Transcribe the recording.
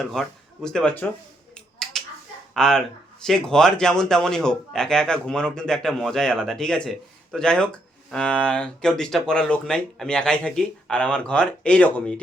ঘর, বুঝতে পারছো? আর সে ঘর যেমন তেমনই হোক, একা একা ঘুমানোর কিন্তু একটা মজাই আলাদা, ঠিক আছে? তো যাই হোক, কেউ ডিস্টার্ব করার লোক নাই, আমি একাই থাকি আর আমার ঘর এইরকমই।